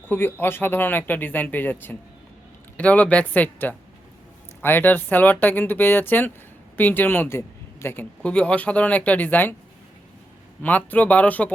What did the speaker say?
খুবই অসাধারণ একটা ডিজাইন পেয়ে যাচ্ছেন। এটা হলো ব্যাক সাইডটা, আর এটার সালোয়ারটা কিন্তু পেয়ে যাচ্ছেন প্রিন্টের মধ্যে। দেখেন খুবই অসাধারণ একটা ডিজাইন, মাত্র 1200।